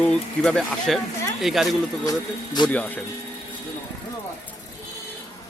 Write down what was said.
কিভাবে আসে, এই গাড়িগুলোতে করে গড়িয়ে আসেন।